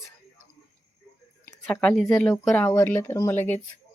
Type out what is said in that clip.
सकाळी जर लवकर आवरलं तर मग लगेच.